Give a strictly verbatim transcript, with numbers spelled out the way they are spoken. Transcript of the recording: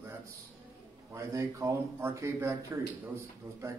That's why they call them archaebacteria. Those, those bacteria.